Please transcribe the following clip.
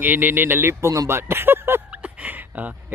Ini ni nalipong ang bata.